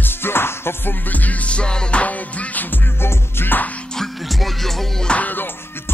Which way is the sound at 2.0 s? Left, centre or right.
Left.